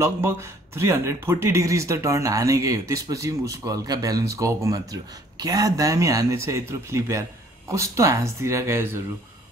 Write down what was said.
लगभग 340 डिग्रिज त टर्न हानेकै हो, त्यसपछि उसको हल्का ब्यालेन्स गएको मात्र हो। क्या दामी हानेछ यत्रो फ्लिप यार, कस्तो हाँस्दिरहेको गाइजहरू।